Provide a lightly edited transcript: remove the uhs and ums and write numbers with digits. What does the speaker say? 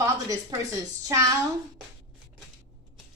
Father this person's child.